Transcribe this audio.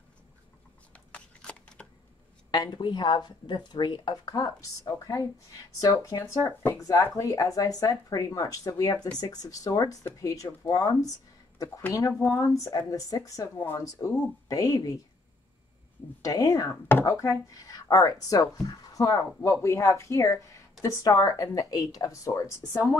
And we have the Three of Cups. Okay, so Cancer, exactly as I said, pretty much. So we have the Six of Swords, the Page of Wands, the Queen of Wands, and the Six of Wands. Ooh, baby. Damn. Okay. All right. So, wow, what we have here, the Star and the Eight of Swords. Someone